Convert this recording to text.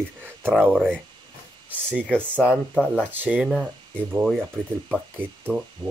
Traoré. Secret Santa, la cena e voi aprite il pacchetto.